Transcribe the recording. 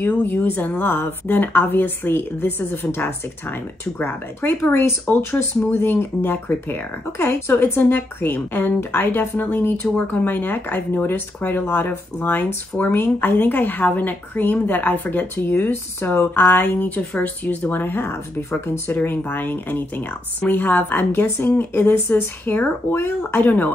You use and love, then obviously this is a fantastic time to grab it. Creperase Ultra Smoothing Neck Repair. Okay, so it's a neck cream, and I definitely need to work on my neck. I've noticed quite a lot of lines forming. I think I have a neck cream that I forget to use, so I need to first use the one I have before considering buying anything else. We have, I'm guessing this is hair oil? I don't know.